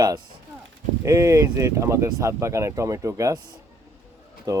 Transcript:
গাছ, এই যে আমাদের ছাদ বাগানে টমেটো গাছ। তো।